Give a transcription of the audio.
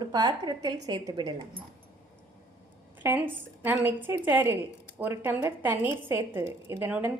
ஒரு பாத்திரத்தில் சேர்த்து விடலாம். ஃப்ரெண்ட்ஸ், நான் மிக்சி ஜாரில் ஒரு டம்ளர் தண்ணீர் சேர்த்து இதனுடன்